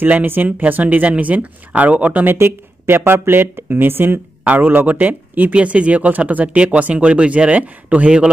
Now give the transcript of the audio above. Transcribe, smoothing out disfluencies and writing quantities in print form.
চিলাই machine, fashion design machine আৰু automatic paper plate machine আৰু লগতে UPSC যিসকল ছাত্ৰ ছাত্ৰীয়ে কোচিং কৰিব বিচাৰে, তো সেইসকলৰ।